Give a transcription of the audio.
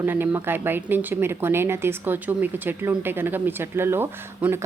ఉన్న నిమ్మకాయ బయట నుంచి మీరు కొనైనా తీసుకోవచ్చు. మీకు చెట్లు ఉంటే కనుక మీ చెట్లలో ఉన్న.